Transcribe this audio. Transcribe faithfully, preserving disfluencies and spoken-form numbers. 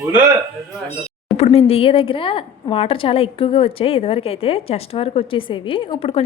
ఇప్పుడు మేము దిగే దగ్గర వాటర్ చాలా ఎక్కువగా వచ్చాయి. ఇదివరకు అయితే చెస్ట్ వరకు వచ్చేసేవి. ఇప్పుడు కొంచెం.